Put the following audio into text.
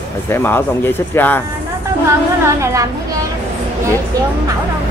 Mình sẽ mở cọng dây xích ra. Nó có ngon nó lên này làm thấy ghê. Chịu không nổi đâu.